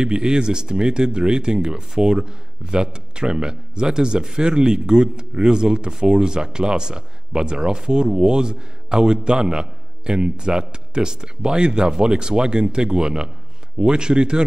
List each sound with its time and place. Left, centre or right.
0.0 s speech: right